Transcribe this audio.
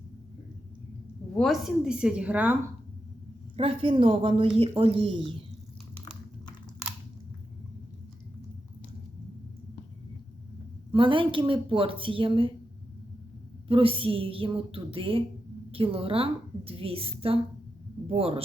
80 грам рафінованої олії. Маленькими порціями просіюємо туди кілограм 200 борошна.